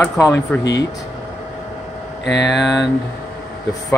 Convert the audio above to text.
Calling for heat, and the